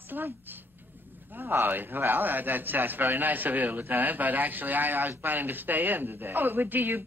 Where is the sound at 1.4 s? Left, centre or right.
Right.